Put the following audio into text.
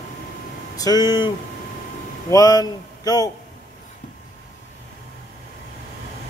2, 1, go.